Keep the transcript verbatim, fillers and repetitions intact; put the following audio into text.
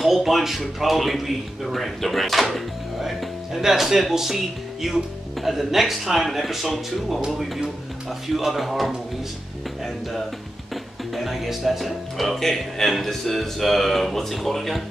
Whole bunch would probably be The Ring. The Ring. All right, and that's it. We'll see you at the next time in episode two, where we'll review a few other horror movies, and uh, and I guess that's it. Okay, and this is, uh, what's it called again?